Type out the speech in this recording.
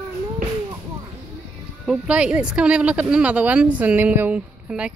Well, Blake, let's go and have a look at the other ones and then we'll make